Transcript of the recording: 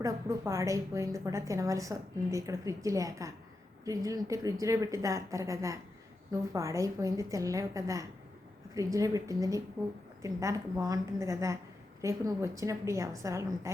అప్పుడప్పుడు పాడైపోయింది కూడా తినవలసి వస్తుంది ఇక్కడ ఫ్రిడ్జ్ లేక. ఫ్రిడ్జ్ ఉంటే ఫ్రిడ్జ్లో పెట్టి దాస్తారు కదా. నువ్వు పాడైపోయింది తినలేవు కదా. ఫ్రిడ్జ్లో పెట్టింది నీకు తినడానికి బాగుంటుంది కదా. రేపు నువ్వు వచ్చినప్పుడు ఈ అవసరాలు ఉంటాయి.